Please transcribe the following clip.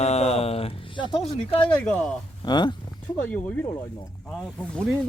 야, 동수 니까 아이가 이거. 어? 추가 이거 왜 위로 올라와 있노? 아, 그럼 문이.